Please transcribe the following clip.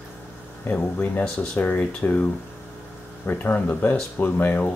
It will be necessary to return the best blue males.